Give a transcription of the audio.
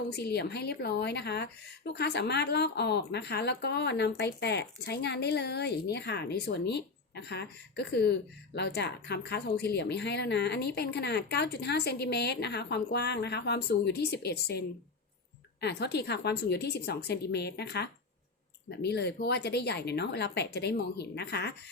รงสี่เหลี่ยมให้เรียบร้อยนะคะ ลูกค้าสามารถลอกออกนะคะ แล้วก็นำไปแปะใช้งานได้เลยนี่ค่ะ ในส่วนนี้นะคะ ก็คือเราจะทำคัสทรงสี่เหลี่ยมไม่ให้แล้วนะ อันนี้เป็นขนาด 9.5 เซนติเมตรนะคะ ความกว้างนะคะ ความสูงอยู่ที่ 11 เซนโทษทีค่ะ ความสูงอยู่ที่ 12 เซนติเมตรนะคะ แบบนี้เลยเพราะว่าจะได้ใหญ่หน่อยเนาะ เวลาแปะจะได้มองเห็นนะคะ